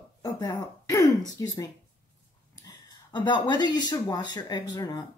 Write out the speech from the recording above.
about, excuse me, about whether you should wash your eggs or not.